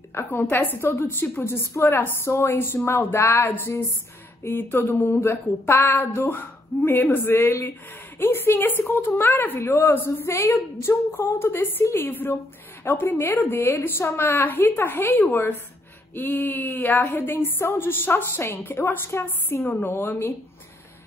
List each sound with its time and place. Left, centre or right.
0.1 s a woman's voice: left